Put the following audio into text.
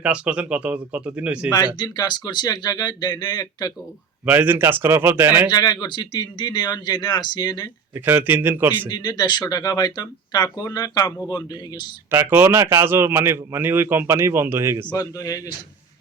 কাজ করছেন কতদিন হয়েছে? 22 দিন কাজ করছি এক জায়গায়, দেয় নাই এক টাকাও। 22 দিন কাজ করার পর দেয় নাই? এক জায়গায় করছি 3 দিন, এখন জেনে আসি এনে। এখানে 3 দিন করছে। 3 দিনে 150 টাকা পাইতাম, টাকাও না, কামও বন্ধ হয়ে গেছে। টাকাও না, কাজও, মানে মানে ওই কোম্পানি বন্ধ হয়ে গেছে। বন্ধ হয়ে গেছে।